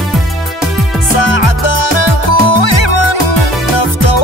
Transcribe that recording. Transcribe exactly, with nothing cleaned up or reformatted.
Saacadaanan ku iman nafta.